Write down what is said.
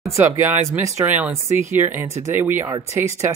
What's up guys, Mr. Alan C here, and today we are taste testing.